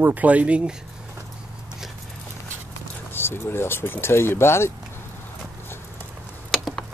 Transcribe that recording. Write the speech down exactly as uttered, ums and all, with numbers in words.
Plating. Let's see what else we can tell you about it.